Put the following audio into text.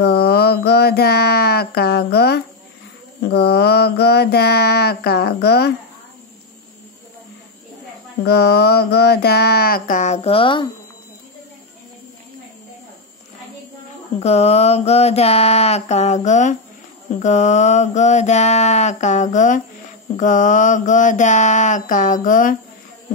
ગ ગ ધા કા ગ, ગ ગ ધા કા ગ, ગ ગ ધા કા ગ, ગ ગ ધા કા ગ, ગ ગ ધા કા ગ, ગ ગ ધા કા ગ.